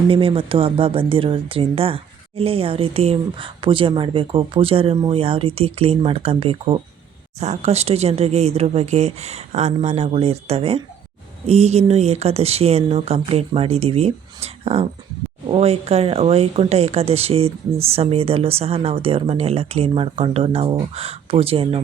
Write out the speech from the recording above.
ಹುಣ್ಣಿಮೆ ಮತ್ತು ಹಬ್ಬ ಬಂದಿರೋದ್ರಿಂದ ಮೇಲೆ ಯಾವ ರೀತಿ ಪೂಜೆ ಮಾಡಬೇಕು, ಪೂಜಾ ರೂಮು ಯಾವ ರೀತಿ ಕ್ಲೀನ್ ಮಾಡ್ಕೊಬೇಕು, ಸಾಕಷ್ಟು ಜನರಿಗೆ ಇದ್ರ ಬಗ್ಗೆ ಅನುಮಾನಗಳು ಇರ್ತವೆ. ಈಗಿನ್ನು ಏಕಾದಶಿಯನ್ನು ಕಂಪ್ಲೀಟ್ ಮಾಡಿದ್ದೀವಿ. ವೈಕುಂಠ ಏಕಾದಶಿ ಸಮಯದಲ್ಲೂ ಸಹ ನಾವು ದೇವ್ರ ಮನೆಯೆಲ್ಲ ಕ್ಲೀನ್ ಮಾಡಿಕೊಂಡು ನಾವು ಪೂಜೆಯನ್ನು.